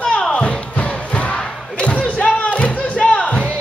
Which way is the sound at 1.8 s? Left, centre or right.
Left.